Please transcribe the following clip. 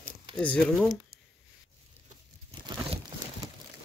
Зерно.